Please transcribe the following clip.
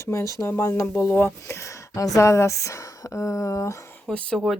Менш нормально було. А зараз ось сьогодні.